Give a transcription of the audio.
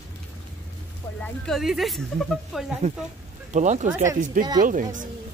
Polanco, dices. Polanco. Polanco's got these big buildings.